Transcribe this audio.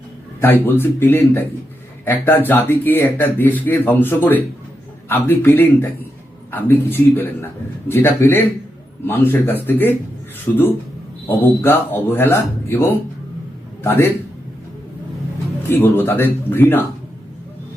তাই বলছি, পেলেনটা কি? একটা জাতিকে, একটা দেশকে ধ্বংস করে আপনি পেলেনটা কি? আপনি কিছুই পেলেন না। যেটা পেলেন মানুষের কাছ থেকে শুধু অবজ্ঞা, অবহেলা এবং তাদের কি বলবো, তাদের ঘৃণা।